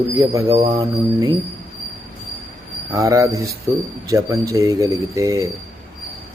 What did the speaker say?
సూర్య భగవానుణ్ణి ఆరాధిస్తూ జపం చేయగలిగితే.